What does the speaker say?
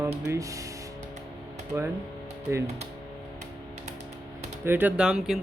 20.10। তো এটার দাম কিন্তু।